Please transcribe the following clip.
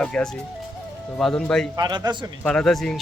কালকে আছি। তো বাদন ভাই, ফারাদা সিং।